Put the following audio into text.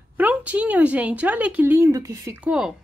Prontinho, gente, olha que lindo que ficou.